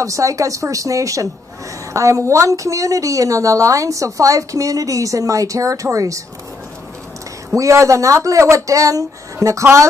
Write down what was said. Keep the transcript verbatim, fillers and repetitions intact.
Of Saik'uz First Nation. I am one community in an alliance of five communities in my territories. We are the Nadleh Whut'en, Nak'azdli.